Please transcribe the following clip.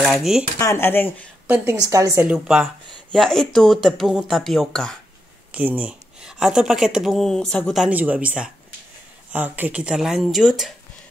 Lagi, dan ada yang penting sekali saya lupa, yaitu tepung tapioka. Gini. Atau pakai tepung sagutani juga bisa. Oke, kita lanjut.